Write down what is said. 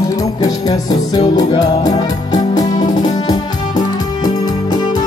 Nunca esquece o seu lugar.